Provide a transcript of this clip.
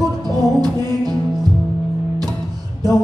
Good old days. Don't.